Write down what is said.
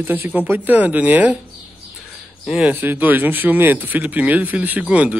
Estão se comportando, né? É, esses dois, um ciumento, filho primeiro e filho segundo.